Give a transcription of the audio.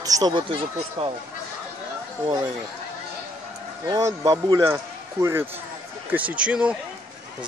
Чтобы ты запускал. Вон они. Вот бабуля курит косичину.